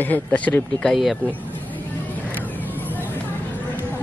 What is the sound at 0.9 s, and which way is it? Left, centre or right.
Speech, centre.